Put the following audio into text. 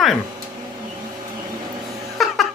Time.